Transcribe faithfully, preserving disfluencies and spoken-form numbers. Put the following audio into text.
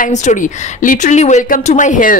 Crime story, literally welcome to my hell.